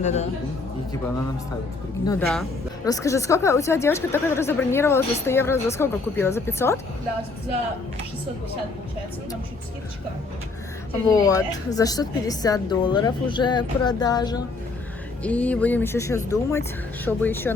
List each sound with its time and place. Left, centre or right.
0.0 s speech: centre
2.0 s speech: centre
11.1 s speech: centre